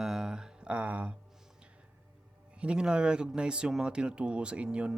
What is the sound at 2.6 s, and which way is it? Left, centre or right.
Speech, centre.